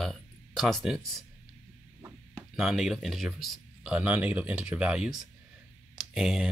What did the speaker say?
Constants, non-negative integers, non-negative integer values, and